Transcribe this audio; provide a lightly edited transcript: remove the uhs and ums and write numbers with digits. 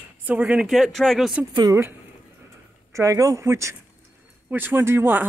So we're gonna get Drago some food. Drago, which one do you want?